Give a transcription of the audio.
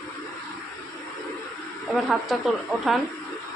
এবার হাতটা ওঠান।